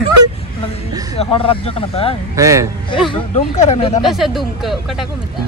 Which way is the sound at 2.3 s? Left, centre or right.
Centre.